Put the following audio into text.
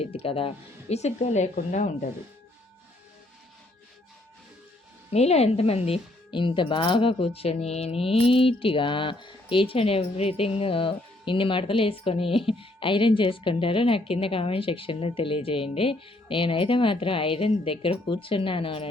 కదా, విసుగ్గా లేకుండా ఉంటుంది. మీలో ఎంతమంది ఇంత బాగా కూర్చొని నీట్గా each and everything ఇన్ని మడతలు వేసుకొని ఐరన్ చేసుకుంటారో నాకు కింద కామెంట్ సెక్షన్లో తెలియజేయండి. నేనైతే మాత్రం ఐరన్ దగ్గర కూర్చున్నాను అని.